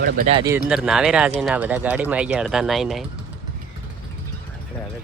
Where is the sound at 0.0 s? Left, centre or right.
Right.